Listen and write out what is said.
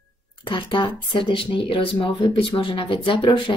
Karta serdecznej rozmowy, być może nawet zaproszenia.